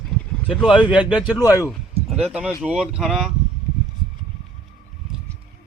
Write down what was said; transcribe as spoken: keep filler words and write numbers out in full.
કેટલું આવ્યું વ્યાજ બ્યાજ કેટલું આવ્યું? અરે તમે જુઓ જ ખરા.